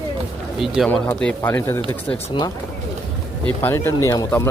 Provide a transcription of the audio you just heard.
এই যে আমার হাতে এই পানিটা দেখছেন না, এই পানিটার নিয়ামত আমরা।